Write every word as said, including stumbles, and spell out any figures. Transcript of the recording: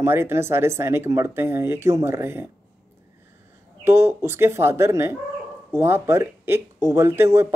हमारे इतने सारे सैनिक मरते हैं, ये क्यों मर रहे हैं? तो उसके फादर ने वहाँ पर एक उबलते हुए।